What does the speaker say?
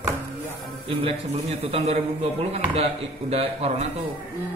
Imlek sebelumnya tuh tahun 2020 kan udah corona tuh.